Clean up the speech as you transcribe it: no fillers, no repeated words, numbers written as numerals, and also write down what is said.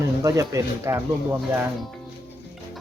หนึ่งก็จะเป็นการรวบรวมยาง